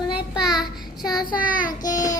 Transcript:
ในป่าชอช้างเก